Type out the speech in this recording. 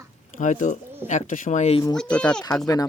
হয়তো একটা সময় এই মুহূর্তটা থাকবে না।